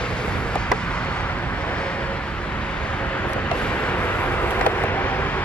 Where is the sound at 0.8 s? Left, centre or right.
Left.